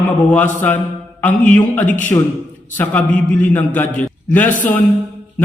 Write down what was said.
Mabawasan ang iyong adiksyon sa kabibili ng gadget. Lesson.